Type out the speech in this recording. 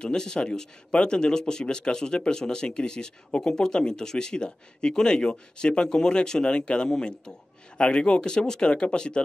Necesarios para atender los posibles casos de personas en crisis o comportamiento suicida, y con ello sepan cómo reaccionar en cada momento. Agregó que se buscará capacitar.